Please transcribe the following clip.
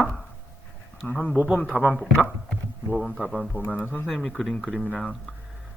한번 모범 답안 볼까? 모범 답안 보면은 선생님이 그린 그림이랑.